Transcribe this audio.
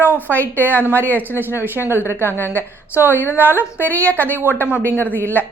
Fight அந்த மாதிரி சின்ன சின்ன விஷயங்கள் இருக்காங்க அங்கே. ஸோ இருந்தாலும் பெரிய கதை ஓட்டம் அப்படிங்கிறது இல்லை.